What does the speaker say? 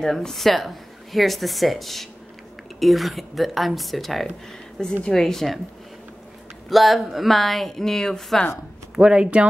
So, here's the sitch. I'm so tired. The situation. Love my new phone. What I don't